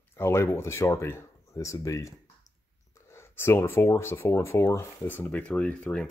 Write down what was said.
I'll label it with a Sharpie. This would be cylinder 4, so 4 and 4. This one would be 3, 3 and